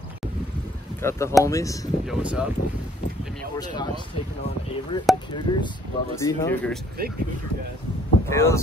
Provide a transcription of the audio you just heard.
Got the homies. Yo, what's up? Emmy Horsecock's taking on Averett, the Cougars. Love us the Cougars. Big Cougar guys. Caleb's